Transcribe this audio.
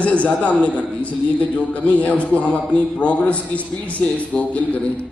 से ज़्यादा हमने कर दी, इसलिए कि जो कमी है उसको हम अपनी प्रोग्रेस की स्पीड से इसको किल करें।